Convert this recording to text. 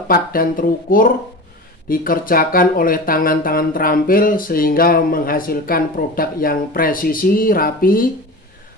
Tepat dan terukur, dikerjakan oleh tangan-tangan terampil sehingga menghasilkan produk yang presisi, rapi.